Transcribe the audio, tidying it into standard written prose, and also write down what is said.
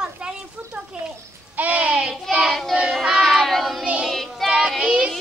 Én futok én. 1, 2, 3, 4, te kis.